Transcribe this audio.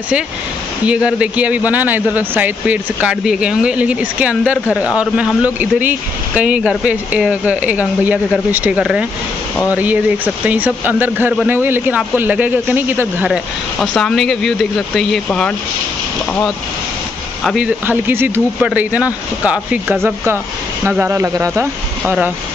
से ये घर देखिए अभी बना ना, इधर शायद पेड़ से काट दिए गए होंगे, लेकिन इसके अंदर घर, और मैं हम लोग इधर ही कहीं घर पे एक भैया के घर पे स्टे कर रहे हैं। और ये देख सकते हैं ये सब अंदर घर बने हुए हैं, लेकिन आपको लगेगा कि नहीं कि इधर घर है। और सामने के व्यू देख सकते हैं, ये पहाड़ बहुत, अभी हल्की सी धूप पड़ रही थी ना, तो काफ़ी गज़ब का नज़ारा लग रहा था। और।